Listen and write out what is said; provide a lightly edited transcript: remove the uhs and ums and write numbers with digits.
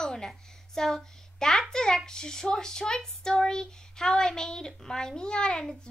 So that's an extra short story how I made my neon, and it's